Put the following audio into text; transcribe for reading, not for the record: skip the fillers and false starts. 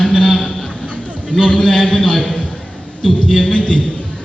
นะฮะ ลมแรงไปหน่อย จุดเทียนไม่ติด